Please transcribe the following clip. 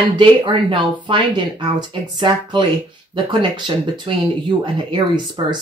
And they are now finding out exactly the connection between you and the Aries person.